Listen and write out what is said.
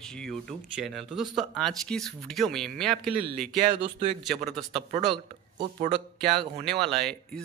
YouTube channel. तो दोस्तों आज की इस वीडियो में मैं आपके लिए लेके आया दोस्तों एक ज़बरदस्त प्रोडक्ट, और प्रोडक्ट क्या होने वाला है इस